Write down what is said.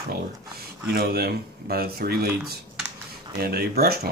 Controller. You know them by the three leads and a brushed one.